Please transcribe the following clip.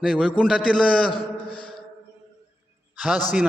नाही, वैकुंठातील हा सीन.